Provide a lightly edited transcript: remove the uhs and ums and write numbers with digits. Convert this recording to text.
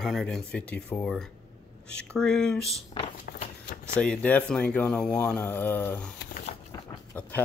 154 screws. So you're definitely gonna want a